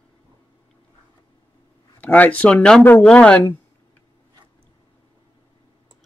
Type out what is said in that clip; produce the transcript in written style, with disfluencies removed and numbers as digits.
All right, so number 1.